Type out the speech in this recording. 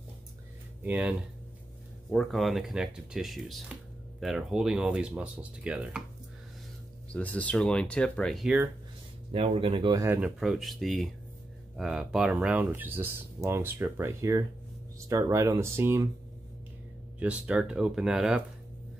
And work on the connective tissues that are holding all these muscles together. So this is sirloin tip right here. Now we're going to go ahead and approach the bottom round, which is this long strip right here. Start right on the seam. Just start to open that up.